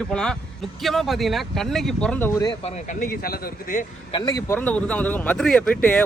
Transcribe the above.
போகலாம். முக்கியமாக பார்த்தீங்கன்னா கண்ணகி பிறந்த ஊர் பாருங்க. கண்ணகி சிலை இருக்குது. கண்ணகி பிறந்த ஊர் தான் வந்து மதுரையை போயிட்டு.